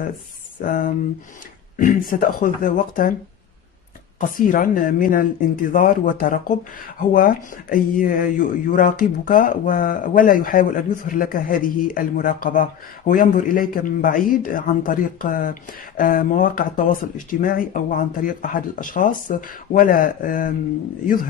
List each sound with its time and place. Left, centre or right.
0.6 s speech: left
4.2 s speech: left